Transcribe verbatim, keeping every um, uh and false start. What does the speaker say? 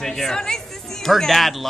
Take care. So nice to see you again. Her dad loves.